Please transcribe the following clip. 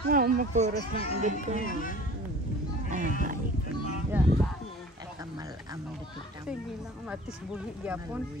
Mapuros lang gid ko. Ay, ko na. Yeah. Kamal-am na kita. Sige lang, at least buhi gyapon.